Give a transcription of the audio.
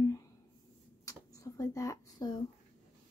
Stuff like that, so.